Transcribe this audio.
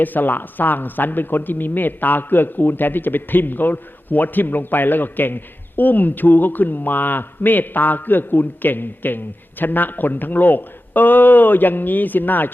สละสร้างสรรค์เป็นคนที่มีเมตตาเกื้อกูลแทนที่จะไปทิ่มเขาหัวทิ่มลงไปแล้วก็เก่งอุ้มชูเขาขึ้นมาเมตตาเกื้อกูลเก่งเก่งชนะคนทั้งโลก อย่างนี้สิน่า